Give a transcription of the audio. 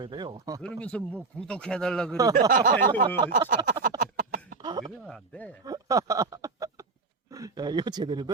돼요. 그러면서 뭐 구독해달라 그러고. 아이고, 참. 그러면 안 돼. 야, 이거 제대로.